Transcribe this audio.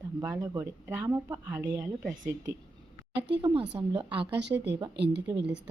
తంబాలగుడి, రామప్ప ఆలయాలు ప్రసిద్ధి. కార్తీక మాసంలో ఆకాశ దీపం ఎందుకు వెలిగిస్తారు?